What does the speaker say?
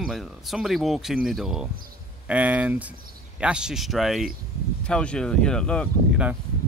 Somebody walks in the door and asks you straight, tells you, look, you know,